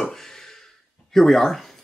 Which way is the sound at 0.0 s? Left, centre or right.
Centre.